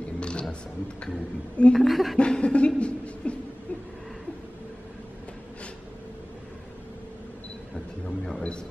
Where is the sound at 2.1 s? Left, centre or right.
Centre.